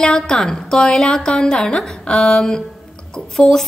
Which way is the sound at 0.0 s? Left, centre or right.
Centre.